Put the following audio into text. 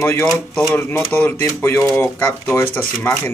No todo el tiempo yo capto estas imágenes.